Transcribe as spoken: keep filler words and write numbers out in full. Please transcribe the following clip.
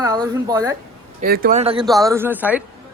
আদা রসুন পাওয়া যায়। এই দেখতে পারেন, এটা কিন্তু আদা রসুনের সাইড।